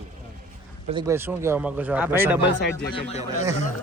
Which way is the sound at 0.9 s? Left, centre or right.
Centre.